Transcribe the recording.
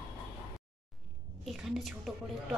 এখানে ছোট করে একটু।